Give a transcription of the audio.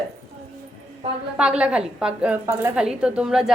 পাগলাখালী, পাগলাখালী। তো তোমরা।